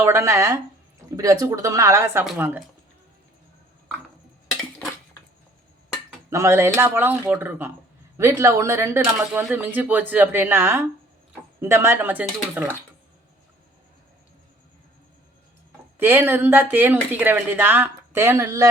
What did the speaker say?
உடனே இப்படி வச்சு கொடுத்தோம்னா அழகாக சாப்பிடுவாங்க. நம்ம அதில் எல்லா பழமும் போட்டிருக்கோம். வீட்டில் 1 2 நமக்கு வந்து மிஞ்சி போச்சு அப்படின்னா இந்த மாதிரி நம்ம செஞ்சு கொடுத்துடலாம். தேன் இருந்தால் தேன் ஊற்றிக்கிற வேண்டிதான். தேன் இல்லை.